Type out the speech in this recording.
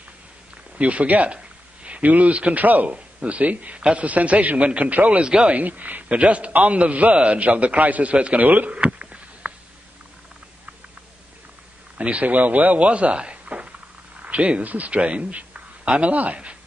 You forget. You lose control, you see? That's the sensation. When control is going, you're just on the verge of the crisis where it's going to... And you say, well, where was I? Gee, this is strange. I'm alive.